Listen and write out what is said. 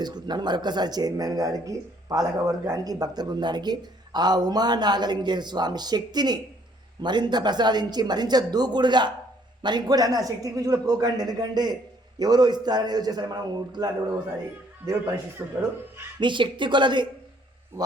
చేసుకుంటున్నాను. మరొకసారి చైర్మన్ గారికి, పాలక వర్గానికి, భక్త బృందానికి ఆ ఉమా నాగలింగేశ్వర స్వామి శక్తిని మరింత ప్రసాదించి మరింత దూకుడుగా, మరి ఇంకోటి అన్న శక్తి గురించి కూడా పోకండి. ఎందుకంటే ఎవరో ఇస్తారని ఏదో చేస్తారని మనం ఉడుకులాంటి కూడా ఒకసారి దేవుడు పరీక్షిస్తుంటాడు. మీ శక్తి కొలది.